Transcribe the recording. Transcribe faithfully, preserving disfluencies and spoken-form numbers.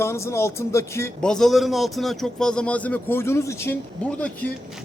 Ayağınızın altındaki bazaların altına çok fazla malzeme koyduğunuz için buradaki